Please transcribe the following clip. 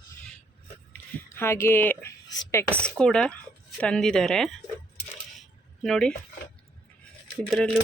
ಹಾಗೆ ಸ್ಪೆಕ್ಸ್ ಕೂಡ ತಂದಿದ್ದಾರೆ ನೋಡಿ. ಇದರಲ್ಲೂ.